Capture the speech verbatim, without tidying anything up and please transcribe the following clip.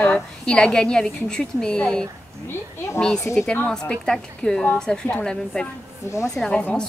Euh, il a gagné avec une chute, mais, mais c'était tellement un spectacle que sa chute, on l'a même pas vue. Donc pour moi, c'est la référence.